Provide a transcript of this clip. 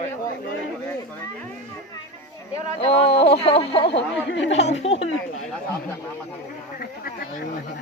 โอ้ ทางพุ่น